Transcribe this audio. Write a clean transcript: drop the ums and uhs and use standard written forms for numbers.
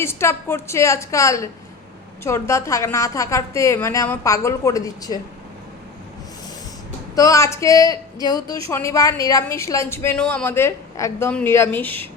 Disturb করছে আজকাল, ছোটদা না থাকাতে মানে আমার পাগল করে দিচ্ছে। তো আজকে যেহেতু শনিবার, নিরামিষ লাঞ্চ মেনু আমাদের, একদম নিরামিষ।